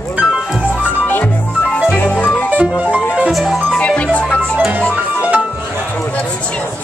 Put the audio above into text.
We have like 2 or 3 more weeks. That's two.